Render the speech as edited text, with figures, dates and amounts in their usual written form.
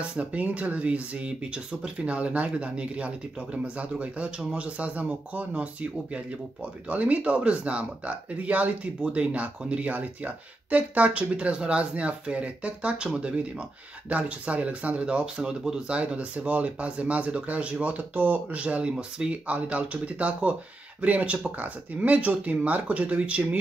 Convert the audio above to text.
Na Pink televiziji biće super finale najgledanijeg reality programa Zadruga i tada ćemo možda saznamo ko nosi ubjedljivu pobjedu. Ali mi dobro znamo da reality bude i nakon realitija. Tek tad će biti raznorazne afere, tek tad ćemo da vidimo da li će Sara i Aleksandra da opstanu, da budu zajedno, da se vole, paze, maze do kraja života, to želimo svi, ali da li će biti tako, vrijeme će pokazati. Međutim, Marko Đedović je